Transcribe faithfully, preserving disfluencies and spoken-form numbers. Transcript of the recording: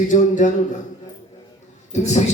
সৃজন জানো না তুমি।